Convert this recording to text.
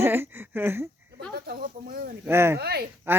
เบิ่งตัวหัวปมือนี่ เออ เฮ้ย